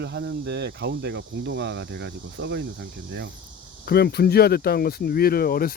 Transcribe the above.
하는데 가운데가 공동화가 돼가지고 썩어 있는 상태인데요. 그러면 분지화됐다는 것은 위를 어렸을